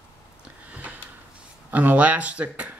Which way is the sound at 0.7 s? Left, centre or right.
Centre.